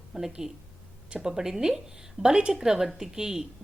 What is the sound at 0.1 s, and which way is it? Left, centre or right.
A woman's voice, centre.